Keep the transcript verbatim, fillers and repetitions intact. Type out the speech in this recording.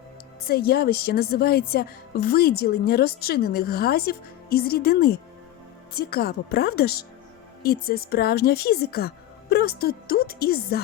Це явище називається виділення розчинених газів із рідини. Цікаво, правда ж? І це справжня фізика. Просто тут і зараз.